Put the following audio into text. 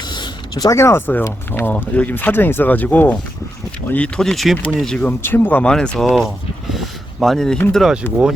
좀 싸게 나왔어요. 여기 지금 사정이 있어가지고 이 토지 주인분이 지금 채무가 많아서 많이 힘들어 하시고.